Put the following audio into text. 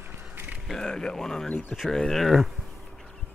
Yeah, I got one underneath the tray there.